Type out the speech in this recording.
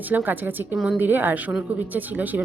ছিলাম কাছাকাছি একটি মন্দিরে, আর সোনুর খুব ইচ্ছা ছিল শিবের।